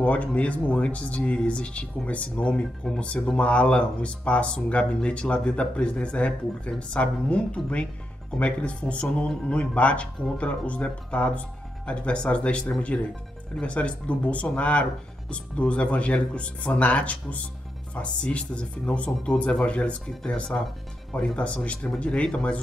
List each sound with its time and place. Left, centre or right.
0.0 s speech: left
21.1 s speech: left